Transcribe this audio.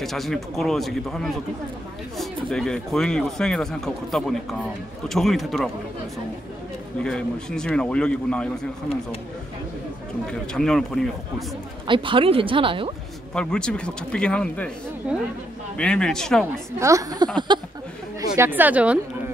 제 자신이 부끄러워지기도 하면서도 근데 이게 고행이고 수행이다 생각하고 걷다 보니까 또 적응이 되더라고요. 그래서 이게 뭐 신심이나 원력이구나 이런 생각하면서 좀 이렇게 잡념을 버리며 걷고 있습니다. 아니 발은 괜찮아요? 발 물집이 계속 잡히긴 하는데 매일매일 치료하고 있습니다. 약사전.